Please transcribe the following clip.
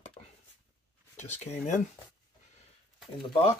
Just came in the box.